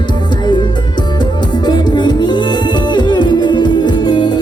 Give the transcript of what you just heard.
ใส่ เฮ็ดให้มี